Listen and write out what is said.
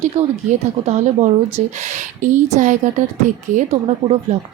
কেউ গিয়ে থাকো তাহলে বড় যে এই জায়গাটার থেকে তোমরা পুরো ভ্লগটা।